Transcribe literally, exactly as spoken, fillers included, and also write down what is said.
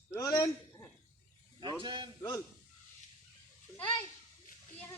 Rolling. Roll. এই তুই এখন।